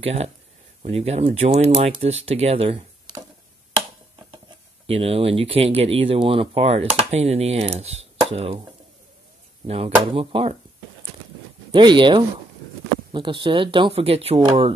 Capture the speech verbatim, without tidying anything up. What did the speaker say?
Got when you've got them joined like this together, you know, and you can't get either one apart, it's a pain in the ass. So now I've got them apart. There you go. Like I said, don't forget your